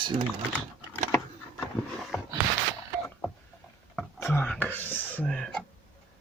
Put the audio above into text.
Так, все.